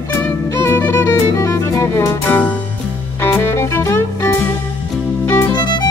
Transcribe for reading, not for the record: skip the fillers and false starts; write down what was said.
(no speech)